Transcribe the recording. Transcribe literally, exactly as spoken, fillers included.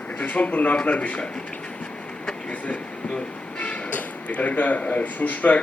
এটা সম্পূর্ণ আপনার বিষয়, ঠিক আছে? কিন্তু এটার একটা সুষ্ঠু।